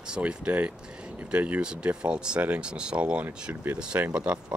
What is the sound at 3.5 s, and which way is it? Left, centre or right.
Speech, right.